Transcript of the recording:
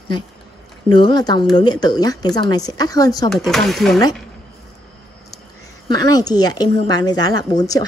Này, nướng là dòng nướng điện tử nhá. Cái dòng này sẽ đắt hơn so với cái dòng thường đấy. Mã này thì em Hương bán với giá là 4,2 triệu.